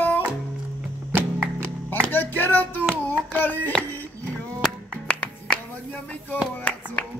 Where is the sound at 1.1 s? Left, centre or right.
Right.